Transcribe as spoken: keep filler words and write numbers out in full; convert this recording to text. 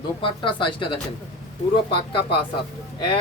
দোপাট্টা সাইজটা দেখেন, পুরো পাক্কা পাঁচ হাত।